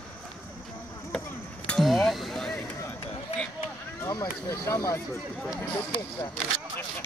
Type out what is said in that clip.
Almost, almost. Good picture.